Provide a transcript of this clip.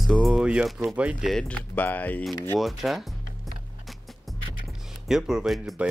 So you are provided by water. You're provided by